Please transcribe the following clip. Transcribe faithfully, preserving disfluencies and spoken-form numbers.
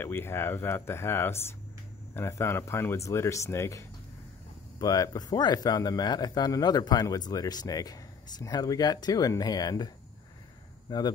That we have out the house, and I found a Pinewoods litter snake. But before I found the mat, I found another Pinewoods litter snake. So now we got two in hand. Now the